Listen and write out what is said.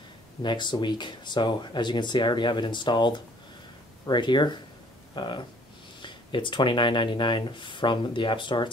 next week. So as you can see, I already have it installed right here. It's $29.99 from the App Store.